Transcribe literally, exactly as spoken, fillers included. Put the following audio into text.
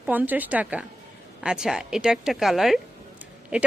পঞ্চাশ টাকা। আচ্ছা, এটা একটা কালার। এটা।